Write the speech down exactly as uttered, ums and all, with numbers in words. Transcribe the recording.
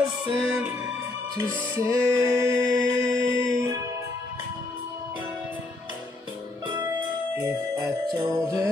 To say. If I told her.